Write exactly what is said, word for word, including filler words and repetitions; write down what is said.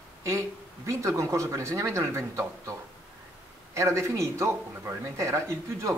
E vinto il concorso per l'insegnamento nel ventotto. Era definito, come probabilmente era, il più giovane.